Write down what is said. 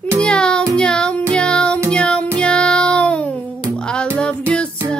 Meow, meow, meow, meow, meow. I love you so.